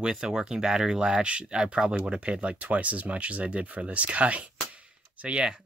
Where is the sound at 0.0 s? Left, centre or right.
Centre.